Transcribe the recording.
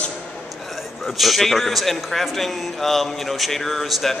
Shaders and crafting, you know, shaders that